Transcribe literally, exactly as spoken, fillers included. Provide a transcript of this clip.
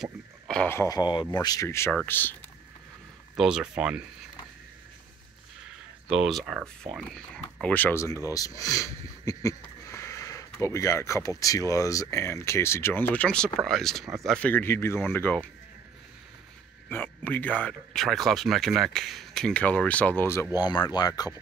Oh, oh, oh, more Street Sharks. Those are fun. Those are fun. I wish I was into those. But we got a couple Tilas and Casey Jones, which I'm surprised. I, I figured he'd be the one to go. No, we got Tri-Klops Mekaneck, King Keldor. We saw those at Walmart last couple.